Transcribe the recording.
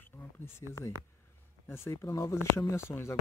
Uma princesa aí. Essa aí para novas enxameações.